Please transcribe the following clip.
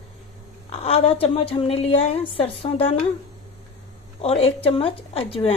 आधा चम्मच हमने लिया है सरसों दाना और 1 चम्मच अजवाइन।